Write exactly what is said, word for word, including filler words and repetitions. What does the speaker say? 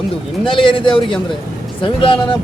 ಒಂದು ಹಿನ್ನೆಲೆ ಏನಿದೆ ಅವರಿಗೆ ಅಂದರೆ ಸಂವಿಧಾನನ.